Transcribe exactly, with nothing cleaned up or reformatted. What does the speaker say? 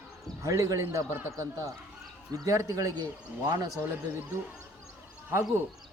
ಹಳ್ಳಿಗಳಿಂದ ಬರ್ತಕ್ಕಂಥ ವಿದ್ಯಾರ್ಥಿಗಳಿಗೆ ವಾಹನ ಸೌಲಭ್ಯವಿದ್ದು ಹಾಗೂ.